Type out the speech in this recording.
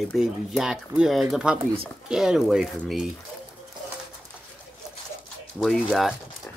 Baby Jack, we are the puppies. Get away from me. What do you got?